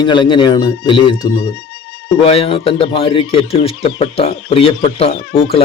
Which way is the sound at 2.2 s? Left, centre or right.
Left.